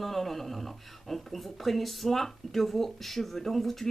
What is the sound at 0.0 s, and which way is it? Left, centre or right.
Speech, centre.